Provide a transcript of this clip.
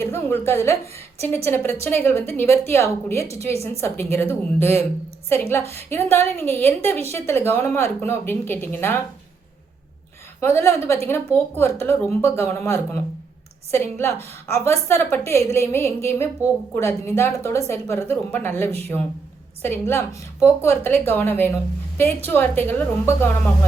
உங்களுக்கு அதில் சின்ன சின்ன பிரச்சனைகள் வந்து நிவர்த்தி ஆகக்கூடிய சுச்சுவேஷன்ஸ் அப்படிங்கிறது உண்டு. சரிங்களா? இருந்தாலும் நீங்கள் எந்த விஷயத்தில் கவனமாக இருக்கணும் அப்படின்னு கேட்டிங்கன்னா, முதல்ல வந்து பார்த்திங்கன்னா போக்குவரத்தில் ரொம்ப கவனமாக இருக்கணும். சரிங்களா? அவசரப்பட்டு எதுலேயுமே எங்கேயுமே போகக்கூடாது. நிதானத்தோடு செயல்படுறது ரொம்ப நல்ல விஷயம். சரிங்களா? போக்குவரத்துல கவனம் வேணும். பேச்சுவார்த்தைகளில் ரொம்ப கவனமாகணும்.